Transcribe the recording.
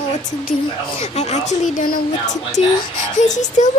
What to do. I actually don't know what to do. And she's still.